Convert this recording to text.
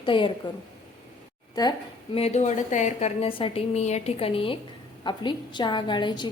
तयार करू. तर मेदूवडा तयार करण्यासाठी मी या ठिकाणी एक आपली चहा गाळायची.